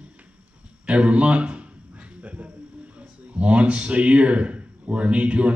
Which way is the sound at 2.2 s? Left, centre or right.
Right.